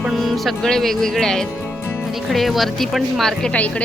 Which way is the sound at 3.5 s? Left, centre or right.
Centre.